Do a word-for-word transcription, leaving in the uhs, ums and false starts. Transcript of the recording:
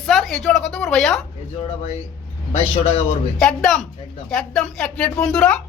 Sir, এই জোড়া কত পড়বে ভাইয়া? এই জোড়াটা ভাই বাইশশো টাকা পড়বে। একদম? একদম। একদম এক রেট বন্ধুরা।